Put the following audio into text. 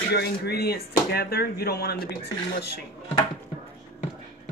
Your ingredients together. You don't want them to be too mushy.